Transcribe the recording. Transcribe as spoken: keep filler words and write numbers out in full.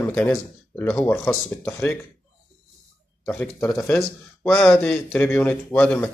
ال mechanism اللي هو الخاص بالتحريك، تحريك الثلاثة phase، وادي ال trip unit، وادي.